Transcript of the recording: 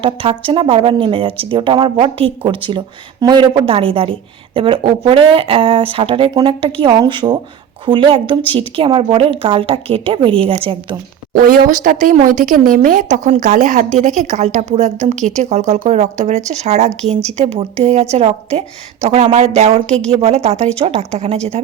থাকছে না, বারবার নেমে যাচ্ছে। দিয়ে ওটা আমার বর ঠিক করছিল মইয়ের ওপর দাঁড়িয়ে দাঁড়িয়ে। এবার ওপরে শাটারের কোনো একটা কি অংশ খুলে একদম ছিটকে আমার বরের গালটা কেটে বেরিয়ে গেছে একদম। ওই অবস্থাতেই মই থেকে নেমে তখন গালে হাত দিয়ে দেখে গালটা পুরো একদম কেটে গল গল করে রক্ত বেরোচ্ছে, সারা গেঞ্জিতে ভর্তি হয়ে গেছে রক্তে। তখন আমার দেওরকে গিয়ে বলে তাড়াতাড়ি চ ডাক্তারখানায় যেতে হবে।